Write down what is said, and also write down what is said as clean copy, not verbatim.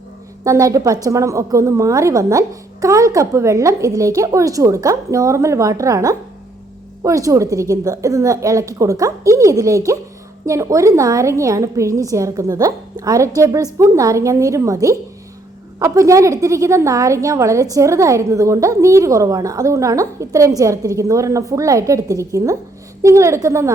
നന്നായിട്ട് പച്ചമണം ഒക്കെ ഒന്ന് മാറി വന്നാൽ 1/4 കപ്പ് വെള്ളം ഇതിലേക്ക് ഒഴിച്ചു കൊടുക്കാം. നോർമൽ വാട്ടറാണ് ഒഴിച്ചു കൊടുത്തിരിക്കുന്നത്. ഇതൊന്ന് ഇളക്കി കൊടുക്കാം. ഇനി ഇതിലേക്ക് ഞാൻ ഒരു നാരങ്ങയാണ് പിഴിഞ്ഞ് ചേർക്കുന്നത്. 1/2 ടേബിൾ സ്പൂൺ നാരങ്ങ നീരും മതി. അപ്പോൾ ഞാൻ എടുത്തിരിക്കുന്ന നാരങ്ങ വളരെ ചെറുതായിരുന്നത് കൊണ്ട് നീര് കുറവാണ്, അതുകൊണ്ടാണ് ഇത്രയും ചേർത്തിരിക്കുന്നത്. ഒരെണ്ണം ഫുള്ളായിട്ട് എടുത്തിരിക്കുന്നത്. നിങ്ങളെടുക്കുന്ന